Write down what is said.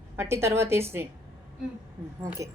పట్టి తర్వాత వేసి. ఓకే.